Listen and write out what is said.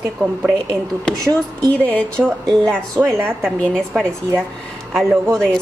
Que compré en Tutu Shoes, y de hecho la suela también es parecida al logo de